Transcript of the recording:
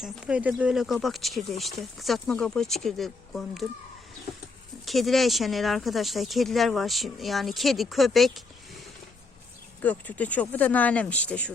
Buraya da böyle kabak çekirdeği işte. Kızartma kabağı çekirdeği gömdüm. Kediler işeneli arkadaşlar. Kediler var şimdi. Yani kedi, köpek. Göktürk'te çok. Bu da nanem işte şurada.